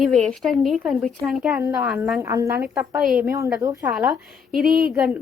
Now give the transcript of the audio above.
ఇది వేస్ట్ అండి, కనిపించడానికి అందానికి తప్ప ఏమీ ఉండదు. చాలా ఇది.